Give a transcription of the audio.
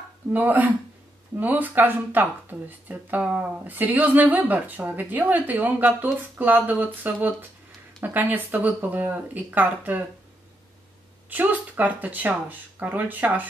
Но, ну, скажем так, то есть это серьезный выбор человек делает, и он готов вкладываться. Вот, наконец-то выпала и карта чувств, карта чаш, король чаш.